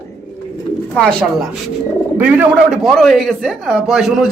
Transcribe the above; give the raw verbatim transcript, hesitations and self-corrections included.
মাশাল্লাহ, বেবিটা মোটামুটি বড় হয়ে গেছে আহ, বয়স অনুযায়ী।